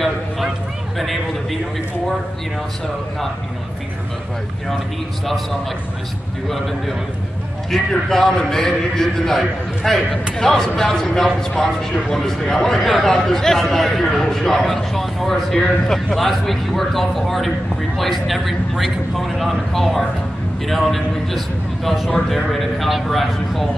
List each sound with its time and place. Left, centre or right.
0.9 s a man's voice: centre
5.2 s a man's voice: centre
7.7 s a man's voice: centre
15.6 s speech: centre
16.2 s a man's voice: centre